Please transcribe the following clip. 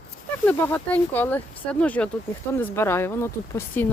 Так небагатенько, але все одно ж його тут ніхто не збирає. Воно тут постійно.